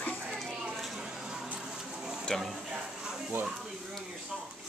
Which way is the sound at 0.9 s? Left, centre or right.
Centre.